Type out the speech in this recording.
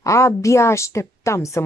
Abia așteptam să